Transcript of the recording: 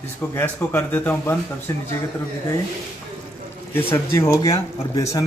इसको गैस को कर देता हूँ बंद, तब से नीचे की तरफ दिखाइए ये सब्जी हो गया और बेसन।